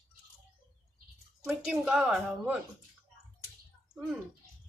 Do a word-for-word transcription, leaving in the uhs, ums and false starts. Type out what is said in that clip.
ไม่จิ้มก็อร่อยค่ะเพื่อน อืม